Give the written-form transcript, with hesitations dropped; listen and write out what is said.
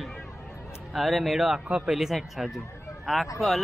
અરે મેળો આખો પેલી સાઈડ છે હજુ આખો અલગ.